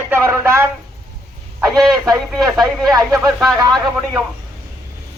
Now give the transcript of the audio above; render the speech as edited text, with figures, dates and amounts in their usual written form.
படித்தவர்கள்தான் IAS, IPS, IFS ஆக முடியும்.